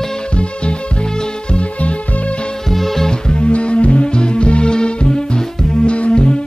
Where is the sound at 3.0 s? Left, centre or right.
Left.